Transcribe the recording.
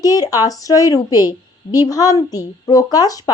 আশ্রয়রূপে বিভান্তি প্রকাশ।